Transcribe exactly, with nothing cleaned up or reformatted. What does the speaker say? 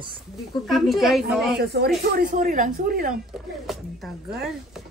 Di ko binigay, no? So, sorry, sorry, sorry lang, sorry lang. Ang tagal.